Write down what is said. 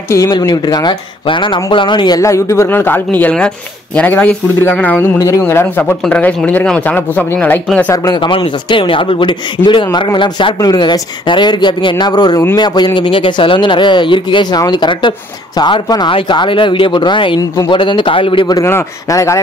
Email பண்ணி விட்டுருக்காங்க. வேணா நம்பலாம்னா நீங்கள் எல்லா யூடியூபருக்குனாலும் கால் பண்ணி கேளுங்க. எனக்கு தான் கேஸ் கொடுத்துருக்காங்க. நான் வந்து முடிஞ்ச வரைக்கும் உங்க எல்லாரும் சப்போர்ட் பண்ணுறேன் கைஸ். முடிஞ்ச வரைக்கும் நம்ம சேனல் புதுசாக பார்த்தீங்கன்னா லைக் பண்ணுங்க, ஷேர் பண்ணுங்க, கமெண்ட் பண்ணி, சப்ஸ்கிரைப் பண்ணி, ஆல் போட்டு இந்த வீடியோ மறக்காம எல்லாரும் ஷேர் பண்ணி விடுங்க கைஸ். நிறைய பேர் கேட்பீங்க என்ன ப்ரோ ஒரு உண்மையாக போய் கேட்பீங்க கைஸ். அதில் வந்து நிறைய இருக்கு கைஸ். நான் வந்து கரெக்டாக ஷார்ப்பாக நாளைக்கு காலையில் வீடியோ போட்டுருவேன். இப்போ போட்டது வந்து காலையில் வீடியோ போட்டுருக்கேன்னா நாளைக்கு காலையில்.